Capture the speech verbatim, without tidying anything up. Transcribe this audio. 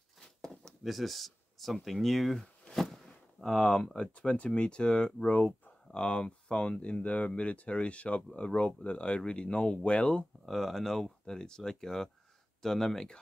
This is something new, um, a twenty meter rope um, found in the military shop, a rope that I really know well. Uh, I know that it's like a dynamic.